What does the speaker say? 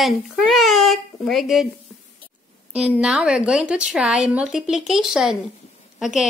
Correct. Very good. And now we're going to try multiplication. Okay.